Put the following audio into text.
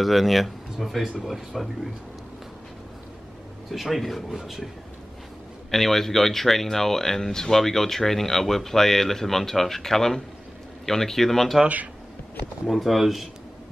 In here. Does my face look like it's 5 degrees? Is it shiny at the moment, actually? Anyways, we're going training now, and while we go training, I will play a little montage. Callum, you want to cue the montage? Montage.